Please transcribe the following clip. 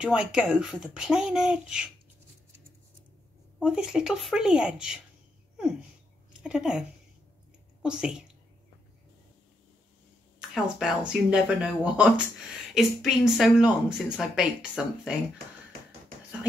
Do I go for the plain edge or this little frilly edge? I don't know. We'll see. Hell's bells, you never know what. It's been so long since I baked something that I